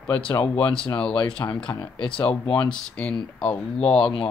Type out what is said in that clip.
But it's a once in a lifetime kind of, it's a once in a long,